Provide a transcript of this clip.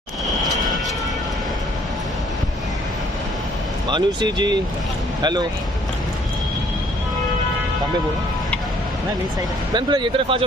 Manushi ji hello, सामने बोलो। नहीं साइड। मैम थोड़ा ये तरफ आ जाओ।